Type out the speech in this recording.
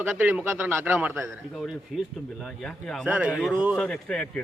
ಅಂತೇಳಿ ಮುಖಾಂತರ ನಾನು ಆಗ್ರಹ ಮಾಡ್ತಾ ಇದ್ದೇನೆ. ಈಗ ಅವ್ರಿಗೆ ಫೀಸ್ ತುಂಬಿಲ್ಲ ಯಾಕೆ? ಸರ್, 10,000 ಎಕ್ಸ್ಟ್ರಾ ಯಾಕೆ?